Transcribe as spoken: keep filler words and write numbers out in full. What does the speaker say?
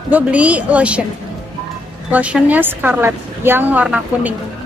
Gue beli lotion. Lotionnya Scarlett yang warna kuning.